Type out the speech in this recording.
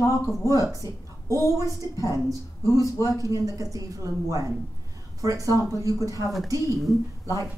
Clerk of Works, it always depends who's working in the cathedral and when. For example, you could have a dean like